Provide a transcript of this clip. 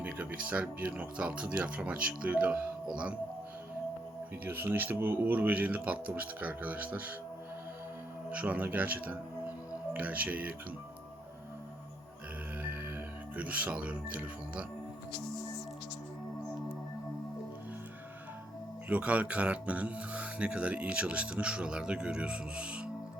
Megapiksel 1.6 diyafram açıklığıyla olan videosunu, işte bu Uğur böceğinde patlamıştık arkadaşlar. Şu anda gerçekten gerçeğe yakın görüş sağlıyorum telefonda. Lokal karartmanın ne kadar iyi çalıştığını şuralarda görüyorsunuz.